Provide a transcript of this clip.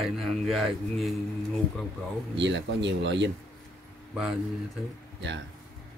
Nó ăn gai cũng như ngu cao cổ. Vậy là có nhiều loại dinh. Ba thứ. Dạ.